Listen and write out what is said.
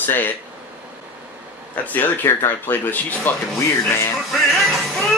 Say it. That's the other character I played with. She's fucking weird, man.